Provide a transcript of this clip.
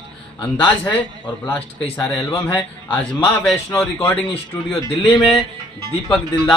अंदाज है और ब्लास्ट कई सारे एल्बम है। आज माँ वैष्णो रिकॉर्डिंग स्टूडियो दिल्ली में दीपक दिलदार।